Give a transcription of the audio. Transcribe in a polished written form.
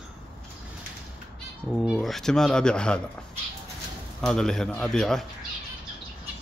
واحتمال أبيع هذا اللي هنا ابيعه.